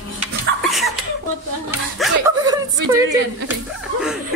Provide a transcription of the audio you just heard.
What the heck? Wait, we do it again. Okay.